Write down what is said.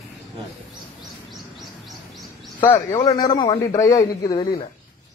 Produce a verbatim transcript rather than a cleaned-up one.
Sir, எவ்வளவு நேரமா வண்டி ட்ரை ஆகி நிக்குது வெளியில?